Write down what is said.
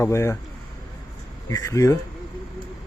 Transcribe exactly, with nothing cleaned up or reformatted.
Arabaya yüklüyor.